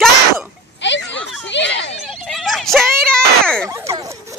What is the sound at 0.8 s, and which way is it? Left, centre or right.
Speech, left.